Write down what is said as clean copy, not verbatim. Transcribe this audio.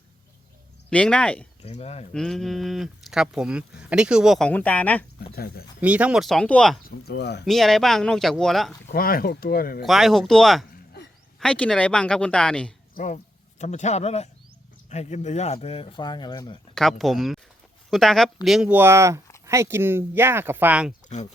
เลี้ยงได้ เลี้ยงได้ อืมครับผม อันนี้คือวัวของคุณตานะ ใช่ใช่ มีทั้งหมด 2 ตัว สองตัว มีอะไรบ้างนอกจากวัวแล้ว ควายหกตัวเนี่ย ควาย 6 ตัว ให้กินอะไรบ้างครับคุณตานี่ ก็ธรรมชาตินั่นแหละให้กินแต่หญ้าแต่ฟางอะไรน่ะ ครับผม คุณตาครับเลี้ยงวัวให้กินหญ้ากับฟาง ครับ